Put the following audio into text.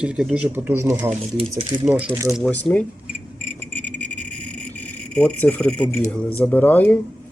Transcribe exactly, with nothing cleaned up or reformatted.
Тільки дуже потужну гаму. Дивіться, підношу B вісім. От цифри побігли. Забираю.